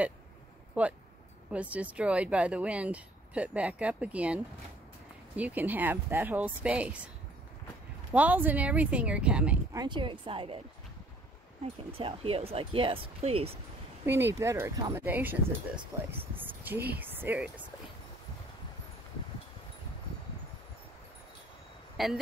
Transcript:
What was destroyed by the wind put back up again, you can have that whole space. Walls and everything are coming. Aren't you excited? I can tell. He was like, yes, please. We need better accommodations at this place. Jeez, seriously. And